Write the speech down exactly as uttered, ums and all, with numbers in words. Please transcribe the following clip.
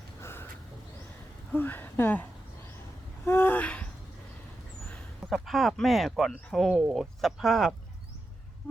โอ้ยเหนื่อย สภาพแม่ก่อน โอ้ สภาพ